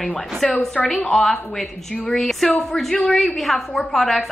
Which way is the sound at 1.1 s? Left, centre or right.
Centre.